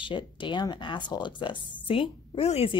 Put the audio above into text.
Shit, damn, and asshole exists. See? Real easy.